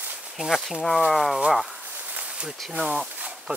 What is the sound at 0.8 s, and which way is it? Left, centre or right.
Speech, centre.